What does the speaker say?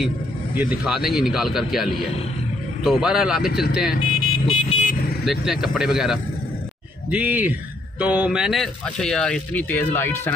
ये दिखा देंगे निकाल कर क्या लिया है। तो बहरहाल आगे चलते हैं, कुछ देखते हैं कपड़े वगैरह जी। तो मैंने, अच्छा यार, इतनी तेज़ लाइट्स हैं।